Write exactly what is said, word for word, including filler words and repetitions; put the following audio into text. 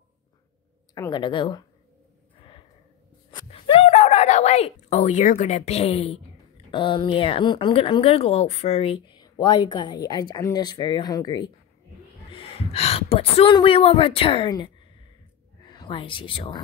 I'm gonna go. No, no, no, no, wait. Oh, you're gonna pay. Um, yeah, I'm, I'm gonna, I'm gonna go out, furry. Why you guys? I, I'm just very hungry. But soon we will return. Why is he so hungry?